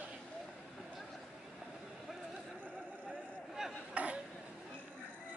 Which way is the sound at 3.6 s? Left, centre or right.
Centre.